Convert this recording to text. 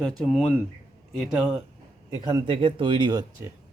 হচ্ছে মূল, এটা এখান থেকে তৈরি হচ্ছে।